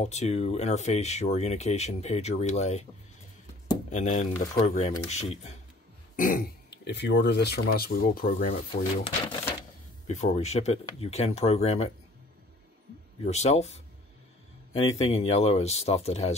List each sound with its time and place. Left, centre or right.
0.0 s speech: left
3.9 s speech: left
13.2 s speech: left